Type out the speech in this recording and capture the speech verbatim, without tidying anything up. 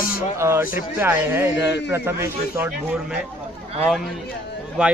Trip पे आए हैं इधर प्रथमेश रिसोर्ट भोर में। हम।